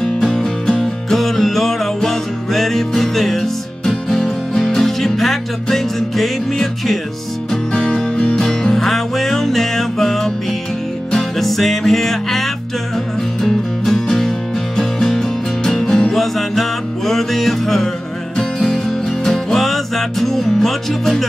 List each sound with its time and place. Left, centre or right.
0.0 s music: centre
8.2 s music: left
8.5 s music: centre